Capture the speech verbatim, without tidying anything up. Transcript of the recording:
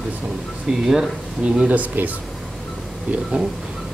This one. See here we need a space. Here, huh?